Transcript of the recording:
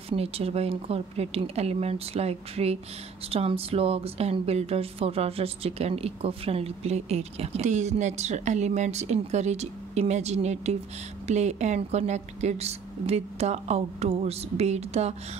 Nature by incorporating elements like tree stumps, logs, and boulders for a rustic and eco-friendly play area. These natural elements encourage imaginative play and connect kids with the outdoors, be it the